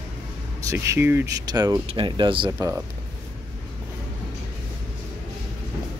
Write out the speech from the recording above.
It's a huge tote and it does zip up.